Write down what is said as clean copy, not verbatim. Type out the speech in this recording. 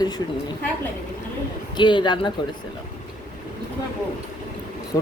শুনিনি। খারাপ লাগে, ভালোই লাগে। কে রান্না করেছিল? দুপুর বউ।